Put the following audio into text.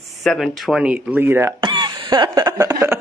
720 liter.